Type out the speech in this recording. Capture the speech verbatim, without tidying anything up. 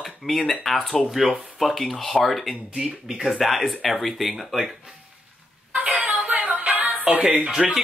Me in the asshole real fucking hard and deep, because that is everything. Like, okay, drinking.